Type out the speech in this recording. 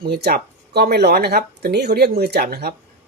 มือจับก็ไม่ร้อนนะครับ ตัวนี้เขาเรียกมือจับนะครับ